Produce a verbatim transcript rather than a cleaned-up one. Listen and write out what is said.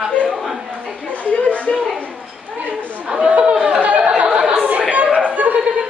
よいしょ。